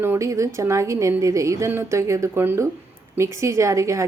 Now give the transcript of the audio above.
ನೋಡಿ, ಇದು ಚೆನ್ನಾಗಿ ನೆಂದಿದೆ. ಇದನ್ನು ತೆಗೆದುಕೊಂಡು ಮಿಕ್ಸಿ ಜಾರಿಗೆ ಹಾಕಿ.